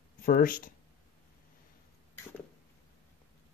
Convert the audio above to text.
First.